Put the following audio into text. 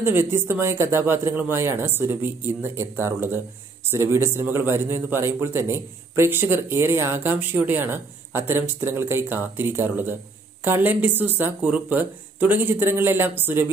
വ്യത്യസ്തമായ കഥാപാത്രങ്ങളുമായാണ് സുരഭി ഇന്ന് എത്താറുള്ളത്. സുരഭിയുടെ സിനിമകൾ വരുന്നു എന്ന് പറയുമ്പോൾ തന്നെ പ്രേക്ഷകർ ഏറെ ആകാംക്ഷയോടെയാണ് അത്തരം ചിത്രങ്ങൾക്കായി കാത്തിരിക്കാറുള്ളത്. കള്ളൻ ഡിസൂസ, കുറുപ്പ് തുടങ്ങിയ ചിത്രങ്ങളിലെല്ലാം സുരഭി